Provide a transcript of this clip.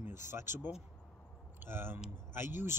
Flexible. I use